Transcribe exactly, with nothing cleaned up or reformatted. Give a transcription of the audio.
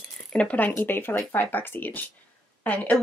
gonna put on eBay for like five bucks each. And it